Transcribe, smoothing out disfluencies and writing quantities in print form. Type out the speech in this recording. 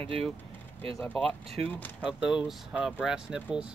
Do is I bought two of those brass nipples.